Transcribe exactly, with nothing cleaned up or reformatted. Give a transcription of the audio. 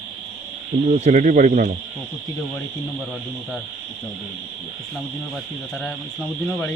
ছেলেটির বাড়ি কোনানো? ও কুর্তি বাড়ি তিন নম্বর ওয়ার্ড দুটার ইসলামুদ্দিনের বাড়ি। তারা ইসলামুদ্দিনের বাড়ি।